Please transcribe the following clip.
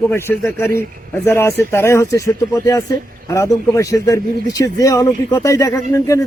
কবাই সেজদাকারী যারা আছে তারাই হচ্ছে সত্য পথে আছে। আর আদম কবাই সেজদার বিরুদ্ধে সে যে অলৌকিকতাই দেখাক না কেন।